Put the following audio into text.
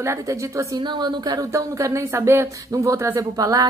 Olhado e ter dito assim, não, eu não quero, então não quero nem saber, não vou trazer pro palácio.